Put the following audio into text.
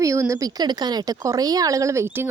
View നിന്ന് പിക്ക് എടുക്കാനായിട്ട് കുറേ ആളുകൾ വെയിറ്റിംഗ്.